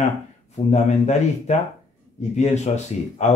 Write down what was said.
Fundamentalista y pienso así.